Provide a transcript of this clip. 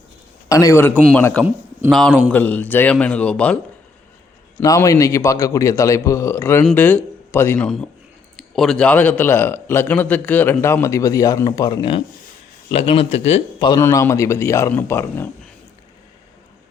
அனைவருக்கும் வணக்கம். நான் உங்கள் ஜெயமேனுகோபால். நாம் இன்றைக்கி பார்க்கக்கூடிய தலைப்பு 2-11. ஒரு ஜாதகத்தில் லக்னத்துக்கு ரெண்டாம் அதிபதி யாருன்னு பாருங்கள், லக்னத்துக்கு 11ஆம் அதிபதி யாருன்னு பாருங்கள்.